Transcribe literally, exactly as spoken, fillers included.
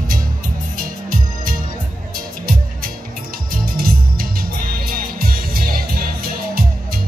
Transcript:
(no speech)